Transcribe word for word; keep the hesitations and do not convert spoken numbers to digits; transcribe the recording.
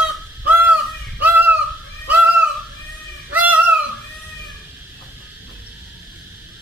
(no speech)